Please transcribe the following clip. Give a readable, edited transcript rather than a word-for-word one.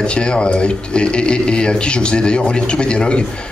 Matière et à qui je faisais d'ailleurs relire tous mes dialogues.